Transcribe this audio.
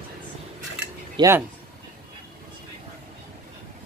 Yan.